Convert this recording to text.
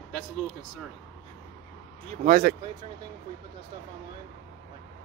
That's a little concerning. Why is Do you blur those it? plates or anything before you put that stuff online? Like.